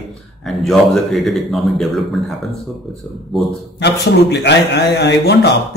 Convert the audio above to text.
And jobs are created, economic development happens. So it's both. Absolutely. I want to